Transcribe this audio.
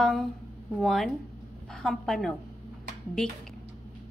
One pompano, big.